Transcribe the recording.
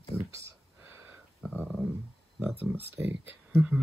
Oops. That's a mistake.